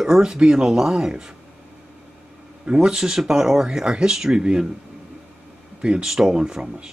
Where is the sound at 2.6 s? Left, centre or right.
Centre.